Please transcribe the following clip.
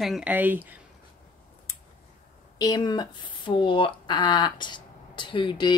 A M4 Art 2D.